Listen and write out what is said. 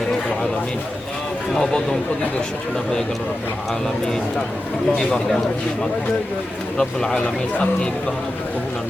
রব্বুল আলামিন নবদম্পতিদের সূচনা হয়ে গেল রব্বুল আলামিন বিবাহ বন্ধনের মাধ্যমে। রব্বুল আলামিন, আপনি এই বিবাহটাকে কবুল।